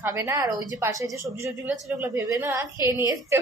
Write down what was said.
খাবে না। আর ওই যে পাশে যে সবজি সবজিগুলো ছিল ওগুলো ভেবে না খেয়ে নিয়েছে।